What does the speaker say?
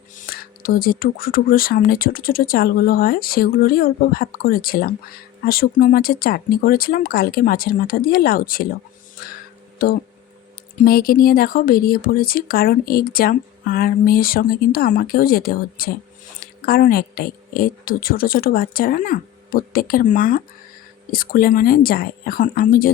তো যে টুকরো টুকরো সামনে ছোট ছোট চালগুলো হয় সেগুলোরই অল্প ভাত করেছিলাম, আর শুকনো মাছের চাটনি করেছিলাম, কালকে মাছের মাথা দিয়ে লাউ ছিল। তো মেয়েকে নিয়ে দেখো বেরিয়ে পড়েছি, কারণ এক্সাম, আর মেয়ের সঙ্গে কিন্তু আমাকেও যেতে হচ্ছে। কারণ একটাই, এই তো ছোটো ছোটো বাচ্চারা না প্রত্যেকের মা স্কুলে মানে যায়। এখন আমি যদি